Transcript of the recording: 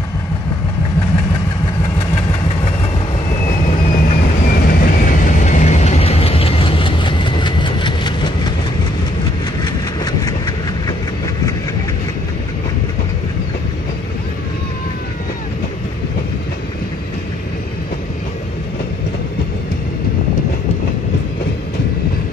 (no speech)